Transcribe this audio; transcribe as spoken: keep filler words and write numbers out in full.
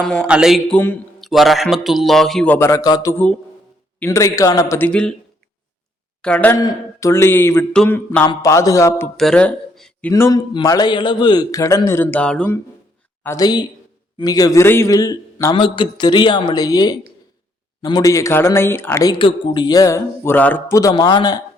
அலைக்கும் வரஹ்மத்துல்லாஹி வபரகாத்துஹு. இன்றைக்கான பதிவில் கடன் தொல்லையை விட்டும் நாம் பாதுகாப்பு பெற, இன்னும் மலையளவு கடன் இருந்தாலும் அதை மிக விரைவில் நமக்கு தெரியாமலேயே நம்முடைய கடனை அடைக்கக்கூடிய ஒரு அற்புதமான.